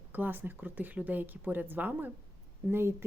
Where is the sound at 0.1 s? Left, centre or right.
Right.